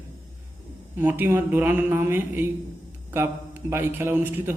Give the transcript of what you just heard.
Mortimer Durand নামে এই cup বা এই খেলা অনুষ্ঠিত।